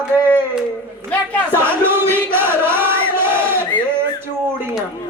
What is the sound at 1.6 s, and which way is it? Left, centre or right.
Crowd, right.